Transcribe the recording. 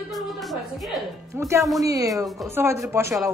ऊ त्यहाँ मुनि सोफातिर पस्यो होला।